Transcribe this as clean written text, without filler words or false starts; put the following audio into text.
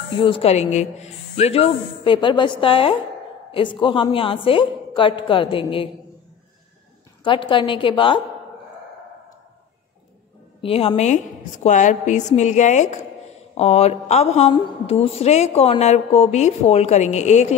Use करेंगे। ये जो पेपर बचता है इसको हम यहाँ से कट कर देंगे। कट करने के बाद ये हमें स्क्वायर पीस मिल गया एक। और अब हम दूसरे कॉर्नर को भी फोल्ड करेंगे। एक।